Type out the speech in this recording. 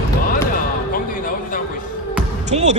뭐하냐? 광동이 나오지도 않고. 씨. 종모.